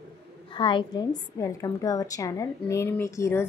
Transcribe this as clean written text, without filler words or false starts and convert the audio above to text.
Hi friends, welcome to our channel. నేను మీకు ఈరోజు